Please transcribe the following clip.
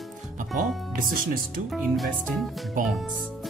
അപ്പോൾ decision is to invest in bonds.